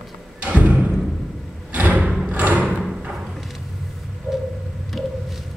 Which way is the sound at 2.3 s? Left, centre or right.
Right.